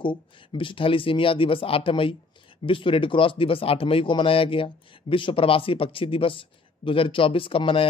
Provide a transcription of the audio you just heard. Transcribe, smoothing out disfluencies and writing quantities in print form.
को। विश्व थैलीसीमिया दिवस 8 मई। विश्व रेड क्रॉस दिवस 8 मई को मनाया गया। विश्व प्रवासी पक्षी दिवस 2024 कब मनाया?